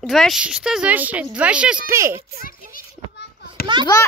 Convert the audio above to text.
20, šta 26? 26 5. Dva.